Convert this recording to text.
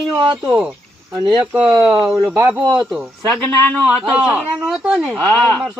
હતો અને એક ઓલો બાબો હતો. સગનાનો હતો. સગનાનો હતો ને. હા. મારો.